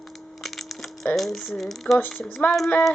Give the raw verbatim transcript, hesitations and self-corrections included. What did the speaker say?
Z gościem z Malmö.